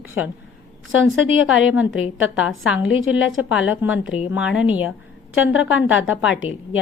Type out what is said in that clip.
शिक्षण, संसदीय कार्यमंत्री तथा सांगली जिल्ह्याचे पालकमंत्री माननीय चंद्रकांतदादा पाटील.